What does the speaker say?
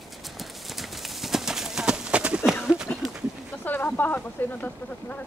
Tuossa oli vähän paha, kun siinä on tossa, kun sä lähdet.